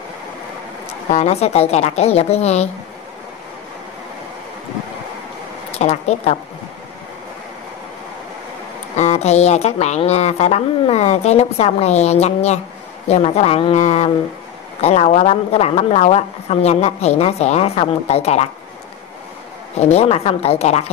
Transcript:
Rồi nó sẽ tự cài đặt cái ứng dụng thứ hai. Cài đặt tiếp tục. Thì các bạn phải bấm cái nút xong này nhanh nha. Nhưng mà các bạn để lâu bấm, các bạn bấm lâu á, không nhanh á, thì nó sẽ không tự cài đặt. Thì nếu mà không tự cài đặt.